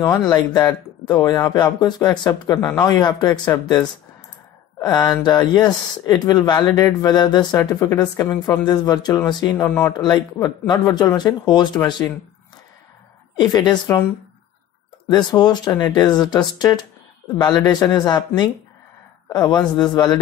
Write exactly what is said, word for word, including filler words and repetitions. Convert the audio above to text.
On like that. तो यहाँ पे आपको इसको accept करना। Now you have to accept this, and uh, yes, it will validate whether this certificate is coming from this virtual machine or not, like not virtual machine, host machine. If it is from this host and it is trusted, validation is happening. Uh, once this validation